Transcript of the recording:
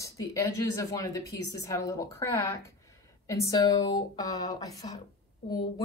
The edges of one of the pieces had a little crack. And so I thought, well,